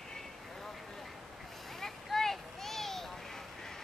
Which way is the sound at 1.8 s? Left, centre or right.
Centre.